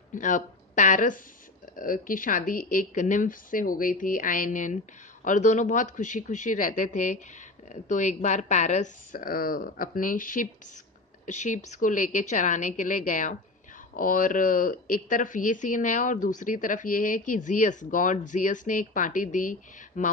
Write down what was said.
Paris की शादी एक निम्फ से हो गई थी, आयनियन, और दोनों बहुत खुशी खुशी रहते थे। तो एक बार पेरिस अपने शीप्स को लेके चराने के लिए गया, और एक तरफ ये सीन है और दूसरी तरफ ये है कि जीएस, गॉड जीएस ने एक पार्टी दी।